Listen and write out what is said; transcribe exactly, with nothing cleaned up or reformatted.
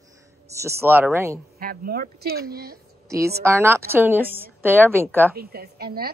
It's just a lot of rain. Have more petunias. These are not petunias. They are vinca. Vincas. And that's